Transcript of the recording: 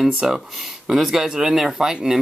So when those guys are in there fighting him,